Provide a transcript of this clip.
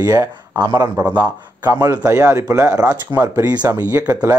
அமரன் படம் தான். கமல் தயாரிப்பில் ராஜ்குமார் பெரியசாமி இயக்கத்தில்.